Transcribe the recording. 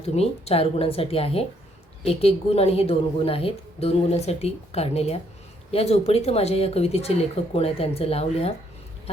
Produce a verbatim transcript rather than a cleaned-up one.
तुम्ही चार गुणांसाठी आहे. एक एक गुण आणि हे दोन गुण आहेत. दोन गुणांसाठी कारणे लिहा. या झोपडीत माझ्या या कवितेचे लेखक कोण आहे, त्यांचं नाव लिहा.